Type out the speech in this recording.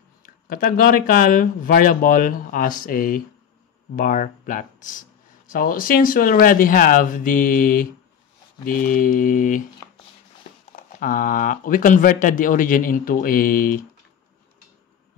Categorical variable as a bar plots. So since we already have we converted the origin into a